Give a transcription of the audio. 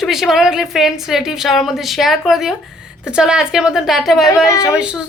বেশি ভালো লাগলে ফ্রেন্ডস, রিলেটিভ সবার মধ্যে শেয়ার করে দিও। তো চলো আজকের মতন tata, bye bye, সবাই সুস্থ।